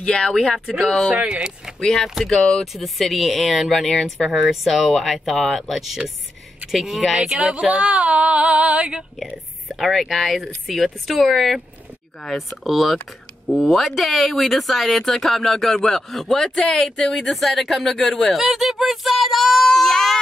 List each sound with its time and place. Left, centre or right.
0.0 s speech: centre
1.1 s a sound: right
1.8 s speech: centre
2.6 s speech: centre
7.5 s a sound: right
9.8 s speech: centre